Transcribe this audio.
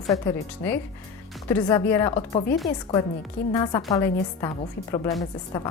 Eterycznych, który zawiera odpowiednie składniki na zapalenie stawów i problemy ze stawami.